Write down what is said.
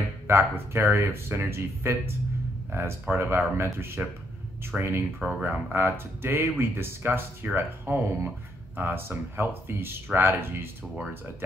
Back with Carrie of SynergyFit as part of our mentorship training program. Today we discussed here at home some healthy strategies towards